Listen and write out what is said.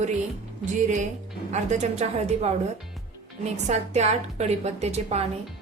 मोहरी, जिरे, अर्धा चमचा हळदी पावडर आणि एक 7 ते 8 कढीपत्त्याचे पाने.